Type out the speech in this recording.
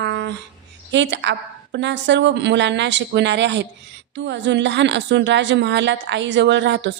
हेच आपणा सर्व मुलांना शिकविणारे आहेत. तू अजून लहान असून राजमहालात आईजवळ राहतोस.